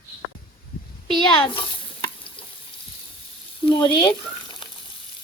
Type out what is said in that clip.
পেঁয়াজ, মরিচ।